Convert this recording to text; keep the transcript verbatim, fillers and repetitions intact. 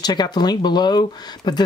Check out the link below. But this